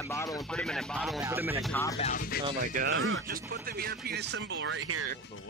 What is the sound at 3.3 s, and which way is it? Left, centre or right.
Speech, right.